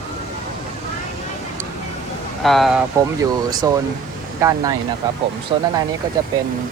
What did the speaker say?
ผมอยู่โซนด้านในนะครับผมโซนด้านในนี้ก็จะเป็น